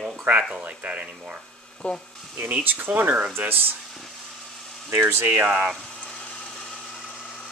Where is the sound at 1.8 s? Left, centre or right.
Left.